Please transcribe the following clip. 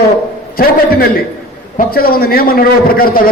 ಚೌಕಟ್ಟಿನಲ್ಲಿ ಪಕ್ಷದ ಒಂದು ನಿಯಮ ನಡುವ ಪ್ರಕಾರ.